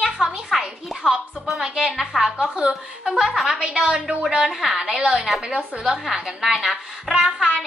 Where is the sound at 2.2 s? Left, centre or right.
Centre.